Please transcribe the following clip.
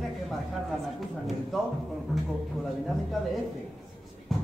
Tienes que marcar la anacrusa en el do con la dinámica de F.